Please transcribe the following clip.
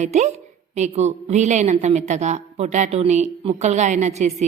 అయితే మీకు వీలైనంత మెత్తగా పొటాటోని ముక్కలుగా అయినా చేసి.